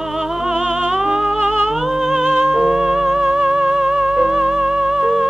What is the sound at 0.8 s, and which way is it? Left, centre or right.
Music, centre.